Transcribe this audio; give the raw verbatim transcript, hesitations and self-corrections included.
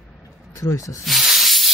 들어있었습니다.